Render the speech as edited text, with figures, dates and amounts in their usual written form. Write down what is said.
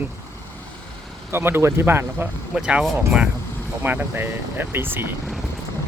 ก็มาดูกันที่บ้านแล้วก็เมื่อเช้าก็ออกมาครับออกมาตั้งแต่ตี 4